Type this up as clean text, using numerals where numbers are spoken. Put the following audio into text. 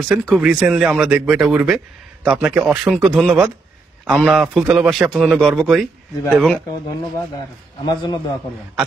করছেন, খুব রিসেন্টলি আমরা দেখবো এটা উড়বে। তো আপনাকে অসংখ্য ধন্যবাদ। আমরা ফুলতলাবাসী আপনার জন্য গর্ব করি এবং ধন্যবাদ, আর আমার জন্য দোয়া করবেন।